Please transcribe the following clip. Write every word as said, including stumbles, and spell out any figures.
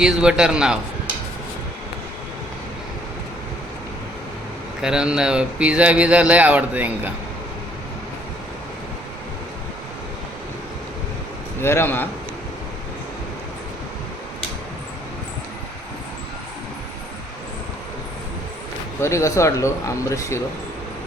चीज butter नाव, कारण pizza बिझ्झा लय आवडतं त्यांका. गरम हा. बरी कसं वाटलो आमरस शिरो?